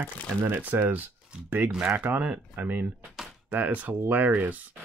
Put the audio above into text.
And then it says Big Mac on it. I mean, that is hilarious.